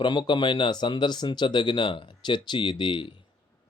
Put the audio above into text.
ప్రముఖమైన సందర్శించదగిన చర్చి ఇది.